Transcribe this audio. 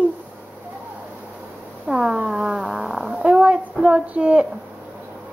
Ah, alright, Splodget.